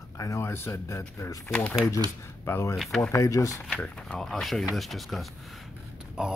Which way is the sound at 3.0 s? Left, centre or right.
Left.